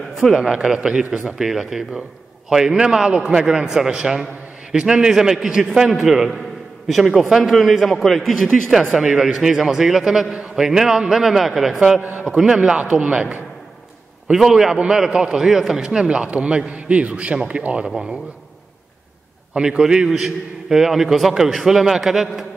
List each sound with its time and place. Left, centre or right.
0.1 s a sound: centre
0.4 s a man's voice: centre
1.4 s a man's voice: centre
12.0 s a man's voice: right
12.4 s a man's voice: centre
14.3 s a man's voice: centre
15.0 s a man's voice: centre
15.3 s a man's voice: centre; by 17.8 s right
17.8 s a man's voice: centre
19.5 s a man's voice: centre